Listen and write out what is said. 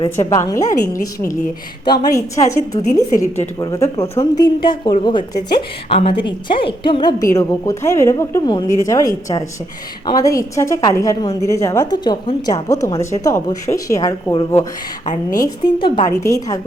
করেছে, বাংলা আর ইংলিশ মিলিয়ে। তো আমার ইচ্ছা আছে দুদিনই সেলিব্রেট করবো। তো প্রথম দিনটা করব হচ্ছে যে আমাদের ইচ্ছা একটু আমরা বেরোবো। কোথায় বেরোবো? একটু মন্দিরে যাওয়ার ইচ্ছা আছে। আমাদের ইচ্ছা আছে কালীঘাট মন্দিরে যাওয়া। তো যখন যাব তোমাদের সাথে তো অবশ্যই শেয়ার করব। আর নেক্সট দিন তো বাড়িতেই থাকবো।